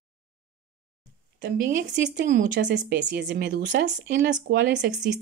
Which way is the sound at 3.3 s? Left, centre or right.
Right.